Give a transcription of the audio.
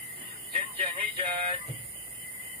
Jen Jen, hey Jen.